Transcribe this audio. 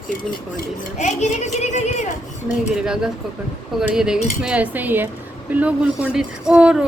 ग्लूकोन-डी है। ए, गिरेगा गिरेगा गिरेगा। नहीं गिरेगा, अगर पकड़ पकड़। ये देख, इसमें ऐसे ही है। पिलो ग्लूकोन-डी और।